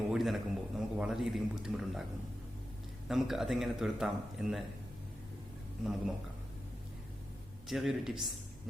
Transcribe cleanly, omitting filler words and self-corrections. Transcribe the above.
ഓടി നടക്കുമ്പോൾ നമുക്ക് വളരെയധികം ബുദ്ധിമുട്ടുണ്ടാക്കുന്നു. നമുക്ക് അതെങ്ങനെ തുരത്താം എന്ന് നമുക്ക് നോക്കാം. ചെറിയൊരു ടിപ്സ്.